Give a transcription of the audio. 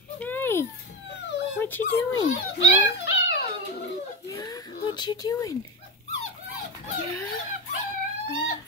Hey, what you doing? Yeah? Yeah? What you doing? Yeah? Yeah.